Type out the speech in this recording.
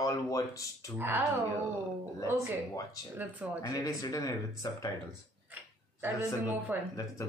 Stalwart Studio. Oh, let's okay. watch it. Let's watch And it is written with subtitles. That will be more fun. That's the